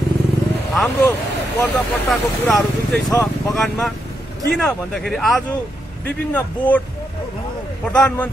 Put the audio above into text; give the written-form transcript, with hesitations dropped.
हाम्रो पर्जापट्टाको कुराहरू जुन चाहिँ छ बगानमा, किन भन्दाखेरि आज विभिन्न बोर्ड प्रधानमन्त्री।